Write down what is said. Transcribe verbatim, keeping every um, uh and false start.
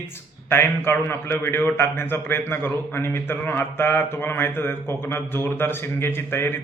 Time काढून आपलं video टाकण्याचा प्रयत्न करू. आणि मित्रांनो, आता तुम्हाला माहीतच आहे, कोकणात जोरदार शिमग्याची तयारी.